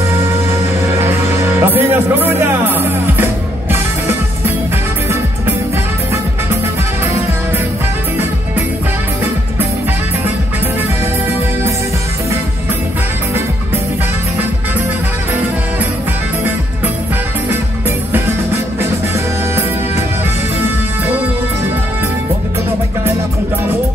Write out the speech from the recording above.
Graciñas, Coruña. Onde todo vai caer la puta.